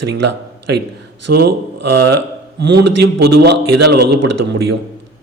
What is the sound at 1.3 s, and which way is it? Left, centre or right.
A man's voice, right.